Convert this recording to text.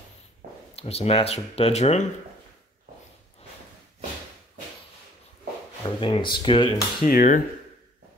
There's a master bedroom. Everything's good in here.